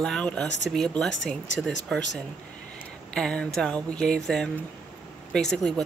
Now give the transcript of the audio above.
Allowed us to be a blessing to this person. And we gave them basically what